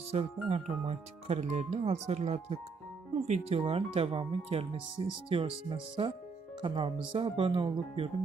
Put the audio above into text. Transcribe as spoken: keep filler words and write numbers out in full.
Güzel ve en romantik karelerini hazırladık. Bu videoların devamı gelmesi istiyorsanız kanalımıza abone olup yorum.